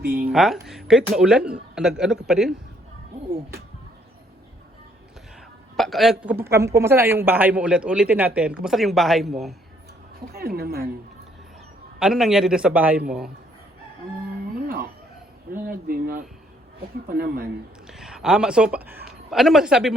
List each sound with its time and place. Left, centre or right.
0.0 s a woman's voice: right
0.3 s speech: centre
5.7 s a woman's voice: centre
10.3 s a woman's voice: right
11.9 s speech: centre
15.6 s a woman's voice: right
17.8 s speech: centre